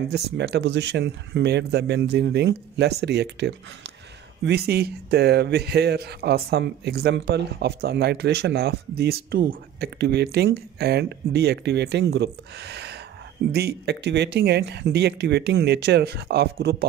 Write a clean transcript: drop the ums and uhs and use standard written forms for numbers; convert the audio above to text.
This meta position made the benzene ring less reactive. We see here are some example of the nitration of these two activating and deactivating group. The activating and deactivating nature of group